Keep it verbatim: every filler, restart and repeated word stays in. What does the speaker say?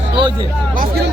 ওই যে।